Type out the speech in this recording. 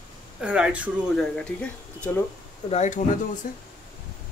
Ride शुरू हो जाएगा, ठीक है। तो चलो राइड होने दो उसे।